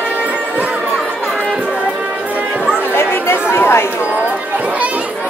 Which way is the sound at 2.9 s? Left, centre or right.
Left.